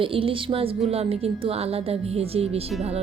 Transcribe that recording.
ইলিশ মাছগুলো আমি কিন্তু আলাদা ভেজেই বেশি ভালো।